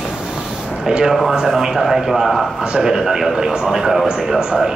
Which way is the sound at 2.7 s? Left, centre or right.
Centre.